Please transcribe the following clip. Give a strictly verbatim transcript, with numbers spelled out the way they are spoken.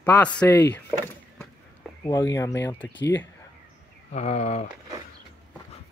Passei o alinhamento aqui. Ah,